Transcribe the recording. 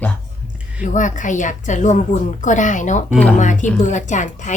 หรือว่าใครอยากจะร่วมบุญก็ได้เนาะโทรมาที่เบอร์อาจารย์ไทย